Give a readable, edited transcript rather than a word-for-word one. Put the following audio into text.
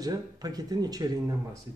Paketin içeriğinden bahsedeyim.